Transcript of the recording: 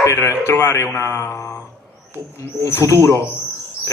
Per trovare un futuro.